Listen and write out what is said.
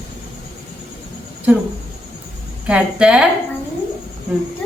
சொல்லுங்க. கர்த்தர்.